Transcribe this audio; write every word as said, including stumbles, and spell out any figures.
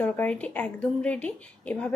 তরকারিটি একদম রেডি। এভাবে।